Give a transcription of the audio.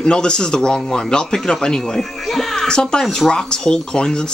No, this is the wrong one, but I'll pick it up anyway. Sometimes rocks hold coins and